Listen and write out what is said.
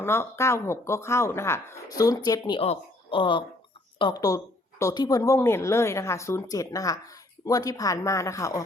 เนาะ96ก็เข้านะคะ07นี่ออกตัวที่เพิ่นวงเน้นเลยนะคะ07นะคะ งวดที่ผ่านมานะคะออก